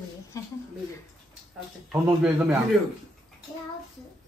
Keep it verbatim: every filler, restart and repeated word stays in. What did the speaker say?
彤彤觉得怎么样？挺好吃。